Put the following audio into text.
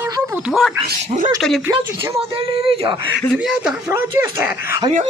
Жопу, тварь! Вы знаешь, что они пьяницы все модельные видео. Из меня это протесты. Они.